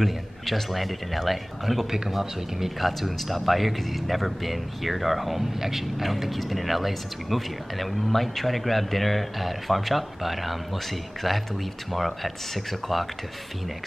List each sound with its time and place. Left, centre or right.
0.0 s speech: centre
1.9 s speech: centre